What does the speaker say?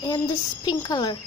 And this is pink color.